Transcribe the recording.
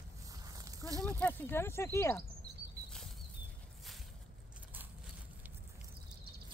Gözümün kirpiklerini söküyor.